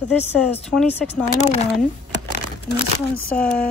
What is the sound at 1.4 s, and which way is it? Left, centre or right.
Speech, left.